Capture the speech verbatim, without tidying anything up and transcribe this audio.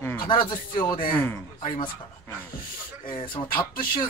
必ず必要でありますから、えー、そのタップシューズ。